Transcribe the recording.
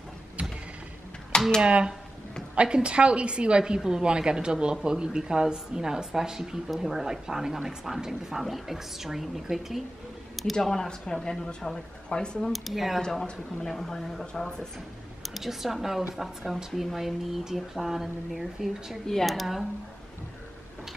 Yeah, I can totally see why people would want to get a double up Huggy because, you know, especially people who are like planning on expanding the family extremely quickly. You don't want to have to come out and get another towel, like the price of them. Yeah. Like you don't want to be coming out and buying another towel system. I just don't know if that's going to be in my immediate plan in the near future. Yeah. You know?